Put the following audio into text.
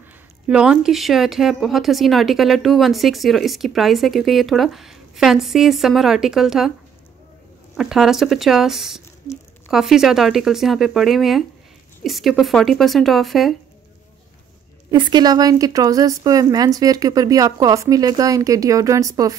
Lawn की shirt है, बहुत हसीन आर्टिकल है। 2160 इसकी प्राइस है, क्योंकि ये थोड़ा fancy summer article था। 1850। काफ़ी ज़्यादा आर्टिकल्स यहाँ पे पड़े हुए हैं। इसके ऊपर 40% ऑफ है। इसके अलावा इनके ट्राउज़र्स पर, मेंस वेयर के ऊपर भी आपको ऑफ मिलेगा। इनके डिओड्रेंट्स,